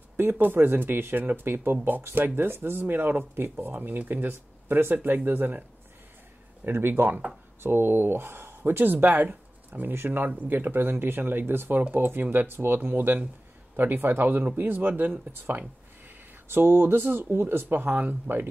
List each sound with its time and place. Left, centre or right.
0.2 s speech: right
7.6 s speech: right